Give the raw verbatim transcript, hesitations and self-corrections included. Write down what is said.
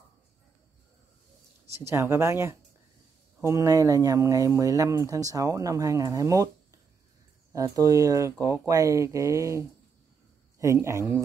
Xin chào các bác nhé. Hôm nay là nhằm ngày mười lăm tháng sáu năm hai nghìn hai mươi mốt. À, tôi có quay cái hình ảnh.